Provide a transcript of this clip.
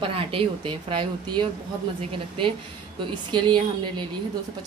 पराठे ही होते हैं, फ्राई होती है और बहुत मज़े के लगते हैं। तो इसके लिए हमने ले ली है 250।